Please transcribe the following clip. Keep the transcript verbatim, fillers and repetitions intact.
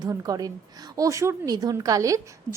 করেন। অসুর নিধনকালের।